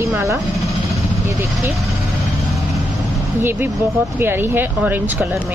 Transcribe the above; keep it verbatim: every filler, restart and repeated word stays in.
माला, ये देखिए, ये भी बहुत प्यारी है ऑरेंज कलर में।